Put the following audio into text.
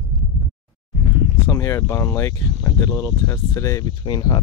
So I'm here at Bond Lake. I did a little test today between hot